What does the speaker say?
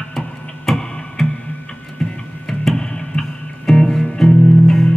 (no speech)